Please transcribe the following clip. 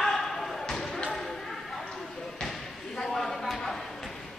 You guys want to get back up?